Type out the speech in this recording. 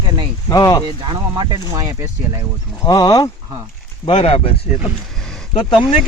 કે નહીં એ જાણવા માટે જ હું અહીંયા સ્પેશિયલ આવ્યો છું. હા. બરાબર છે. તો તમને.